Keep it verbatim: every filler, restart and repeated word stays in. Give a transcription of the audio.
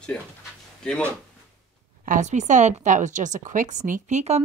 So yeah, game on. As we said, that was just a quick sneak peek on